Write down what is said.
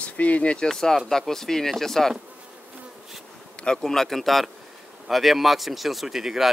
Să fie necesar, dacă o să fie necesar, acum la cântar avem maxim 500 de grame.